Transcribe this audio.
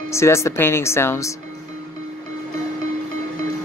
See, that's the painting sounds.